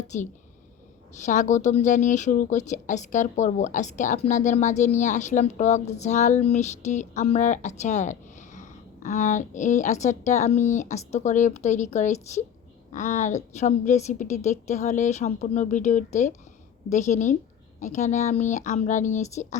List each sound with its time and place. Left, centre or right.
0.1 s a woman's voice: left